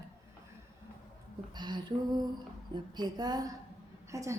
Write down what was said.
바로 옆에가 화장실.